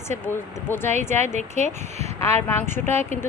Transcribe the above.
বোঝাই যায় দেখে। আর মাংসটা কিন্তু।